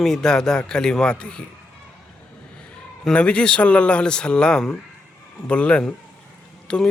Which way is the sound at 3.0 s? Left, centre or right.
Centre.